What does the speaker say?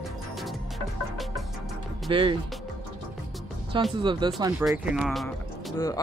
Very. Chances of this one breaking are, the